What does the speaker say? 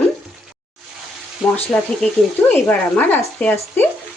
মশলা থেকে কিন্তু এবার আমার আস্তে আস্তে